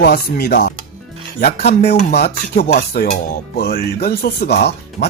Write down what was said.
보았습니다. 약한 매운맛 시켜보았어요. 빨간 소스가 맛.